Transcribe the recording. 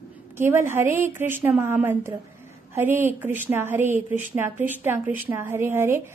केवल हरे कृष्ण महामंत्र, हरे कृष्णा हरे कृष्णा कृष्णा कृष्णा हरे हरे।